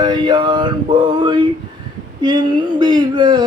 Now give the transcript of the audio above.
யான் போய் இந்திர.